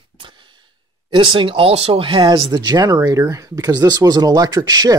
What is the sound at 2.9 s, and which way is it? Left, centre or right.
Speech, right.